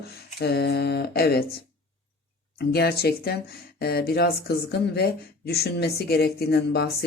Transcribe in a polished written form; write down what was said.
Evet. Gerçekten biraz kızgın ve düşünmesi gerektiğinden bahsediyor.